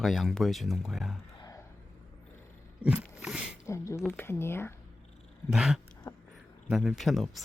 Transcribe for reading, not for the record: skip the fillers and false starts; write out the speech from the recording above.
양보해 주는 거야. 나 누구 편이야? 나? 나는 편 없어.